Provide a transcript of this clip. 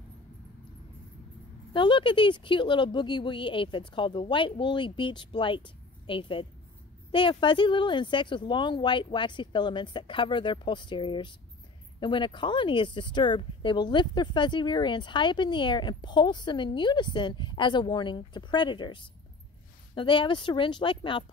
Now look at these cute little boogie-woogie aphids called the white woolly beech blight aphid. They have fuzzy little insects with long white waxy filaments that cover their posteriors. And when a colony is disturbed, they will lift their fuzzy rear ends high up in the air and pulse them in unison as a warning to predators. Now they have a syringe-like mouth